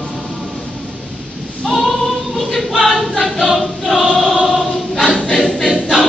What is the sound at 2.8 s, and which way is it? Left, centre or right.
Choir, left.